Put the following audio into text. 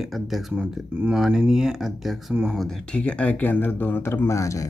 अध्यक्ष महोदय, माननीय अध्यक्ष महोदय, ठीक है, ए के अंदर दोनों तरफ मैं आ जाएगा।